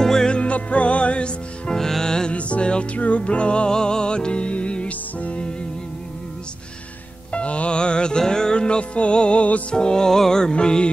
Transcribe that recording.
Win the prize and sail through bloody seas. Are there no foes for me?